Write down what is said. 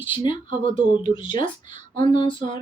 İçine hava dolduracağız. Ondan sonra.